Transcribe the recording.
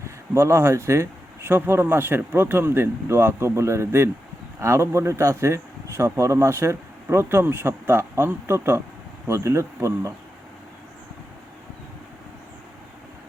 বলা হয়েছে, সফর মাসের প্রথম দিন দোয়া কবুলের দিন। আরও বর্ণিত আছে, সফর মাসের প্রথম সপ্তাহ অন্তত ফজিলতপূর্ণ।